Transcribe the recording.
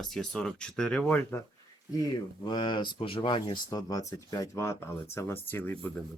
Нас є 44 вольта і в споживанні 125 Вт, але це в нас цілий будинок.